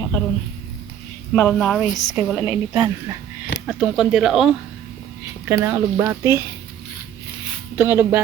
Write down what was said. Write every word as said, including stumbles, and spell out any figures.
Karon malnourished kay wala na initan. Atong kandira oh, kanang alugbati. Itong alugbati.